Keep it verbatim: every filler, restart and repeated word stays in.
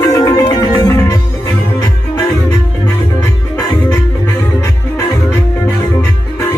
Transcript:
(no speech)